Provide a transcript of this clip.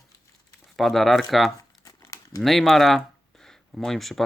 Wpada rarka Neymara. W moim przypadku.